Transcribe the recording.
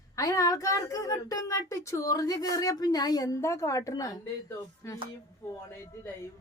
അതിന് ആൾക്കാർക്ക് കിട്ടും കട്ട് ചൊറിഞ്ഞ് കേറിയപ്പോ ഞാൻ എന്താ കാട്ടണ? തൊപ്പി ഫോണായിട്ട് ലൈവ്.